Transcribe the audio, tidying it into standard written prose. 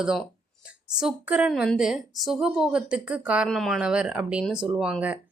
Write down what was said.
சுக்கிரன் சுகபோகத்துக்கு காரணமானவர் அப்படின்னு சொல்லுவாங்க.